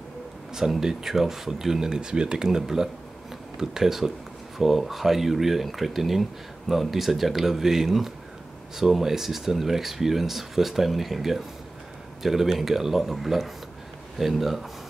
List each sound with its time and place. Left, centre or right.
0.6 s speech: centre